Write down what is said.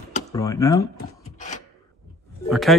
right now. Okay,